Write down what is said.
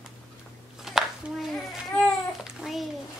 Wait. Wait.